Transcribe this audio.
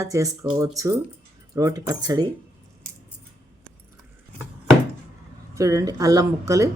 చేసుకోవచ్చు రోటి పచ్చడి. చూడండి, అల్లం ముక్కలు.